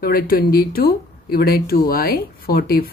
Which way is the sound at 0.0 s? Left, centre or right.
Left.